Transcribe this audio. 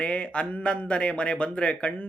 11ನೇ ಮನೆ ಬಂದರೆ.